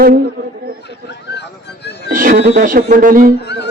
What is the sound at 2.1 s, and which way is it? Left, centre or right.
Speech, right.